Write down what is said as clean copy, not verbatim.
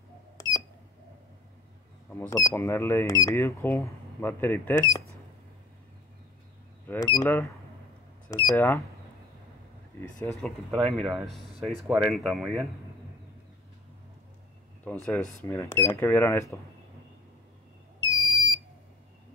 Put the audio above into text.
Vamos a ponerle in vehicle battery test regular CCA y si es lo que trae, mira, es 640, muy bien. Entonces, miren, quería que vieran esto.